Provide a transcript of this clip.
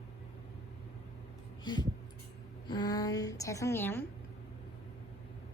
죄송해요.